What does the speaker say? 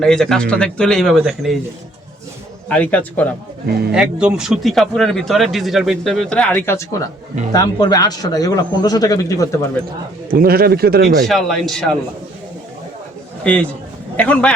এই যে কাজটা দেখতে হলে এইভাবে দেখেন, এই যে আরি কাজ করা, একদম সুতি কাপড়ের ভিতরে ডিজিটাল প্রিন্টের ভিতরে আরি কাজ করা। দাম পড়বে 800 টাকা। এগুলো 1500 টাকা বিক্রি করতে পারবেন। 1500 টাকা বিক্রি করতে পারবেন ভাই? ইনশাআল্লাহ ইনশাআল্লাহ। এই যে এখন ভাই।